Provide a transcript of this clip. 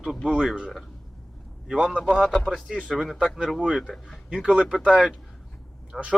Тут були вже. І вам набагато простіше, ви не так нервуєте. Інколи питають, а що